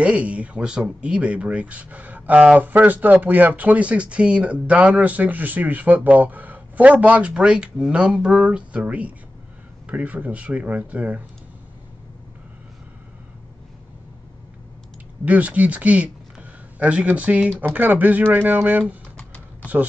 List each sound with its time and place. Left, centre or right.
0.0 s speech: centre
15.2 s a man's voice: centre